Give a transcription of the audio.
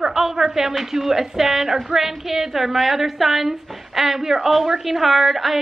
For all of our family to ascend, our grandkids, my other sons, and we are all working hard.